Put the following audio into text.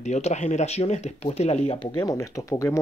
De otras generaciones después de la Liga Pokémon. Estos Pokémon.